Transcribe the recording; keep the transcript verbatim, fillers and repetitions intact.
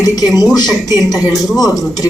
ಇದಕ್ಕೆ ಮೂರು ಶಕ್ತಿ ಅಂತ ಹೇಳಿದ್ರು ಅದು. ತ್ರಿ.